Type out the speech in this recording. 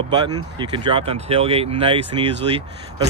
Button, you can drop down the tailgate nice and easily. Doesn't